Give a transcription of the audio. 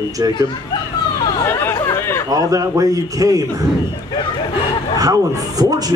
Jacob. All that way you came. How unfortunate.